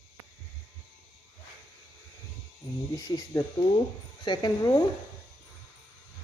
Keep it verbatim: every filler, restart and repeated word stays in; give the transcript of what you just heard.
And this is the two second room.